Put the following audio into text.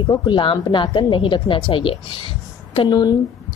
को गुलाम बनाकर नहीं रखना चाहिए। कानून।